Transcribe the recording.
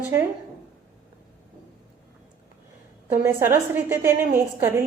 છે. તો મેં સરસ રીતે તેને મિક્સ કરી.